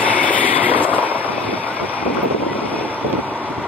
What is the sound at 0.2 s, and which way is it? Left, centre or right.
Vehicle, left.